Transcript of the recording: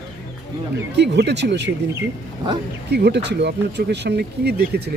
কি ঘটেছিল সেদিন? কি হ্যাঁ? কি ঘটেছিল আপনার চোখের সামনে, কি দেখেছিলেন?